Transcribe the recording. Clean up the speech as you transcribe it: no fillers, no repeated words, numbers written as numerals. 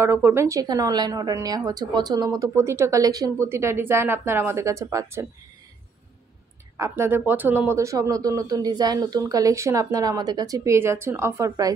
Order করবেন, সেখানে online order নেওয়া হচ্ছে। পছন্দ মতো প্রতিটা কালেকশন, প্রতিটা ডিজাইন আপনারা আমাদের কাছে পাচ্ছেন। আপনাদের পছন্দ মতো সব নতুন নতুন ডিজাইন, নতুন কালেকশন আপনারা আমাদের কাছে পেয়ে যাচ্ছেন অফার প্রাইস।